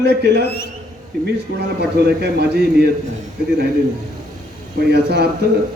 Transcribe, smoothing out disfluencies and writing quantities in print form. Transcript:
उल्लेख केला की मीच कोणाला पाठवलंय काय, माझीही नियत नाही, कधी राहिलेली नाही. पण याचा अर्थ.